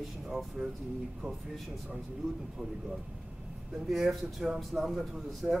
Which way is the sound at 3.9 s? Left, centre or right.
Centre.